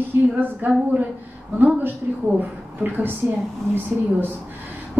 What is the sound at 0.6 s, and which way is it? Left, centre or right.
Speech, right.